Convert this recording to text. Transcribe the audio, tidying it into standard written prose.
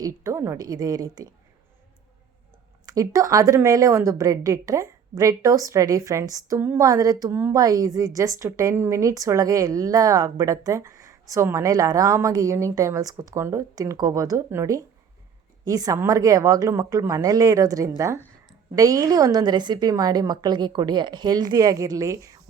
ಇಟ್ಟು ನೋಡಿ, ಇದೇ ರೀತಿ ಇಟ್ಟು ಅದ್ರ ಮೇಲೆ ಒಂದು ಬ್ರೆಡ್ ಇಟ್ಟರೆ bread toast ready friends. ತುಂಬ ಅಂದರೆ ತುಂಬ easy, just 10 minutes ಒಳಗೆ ಎಲ್ಲ ಆಗಿಬಿಡತ್ತೆ. ಸೊ ಮನೇಲಿ ಆರಾಮಾಗಿ ಈವ್ನಿಂಗ್ ಟೈಮಲ್ಲಿ ಕೂತ್ಕೊಂಡು ತಿನ್ಕೋಬೋದು. ನೋಡಿ, ಈ ಸಮ್ಮರ್ಗೆ ಯಾವಾಗಲೂ ಮಕ್ಕಳು ಮನೇಲೇ ಇರೋದ್ರಿಂದ ಡೈಲಿ ಒಂದೊಂದು ರೆಸಿಪಿ ಮಾಡಿ ಮಕ್ಕಳಿಗೆ ಕೊಡಿ, ಹೆಲ್ದಿಯಾಗಿರಲಿ.